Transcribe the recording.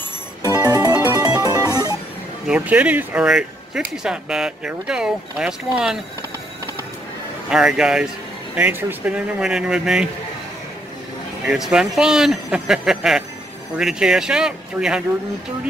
Little kitties. All right, 50 cent bet. There we go. Last one. All right, guys. Thanks for spinning and winning with me. It's been fun. We're going to cash out 330.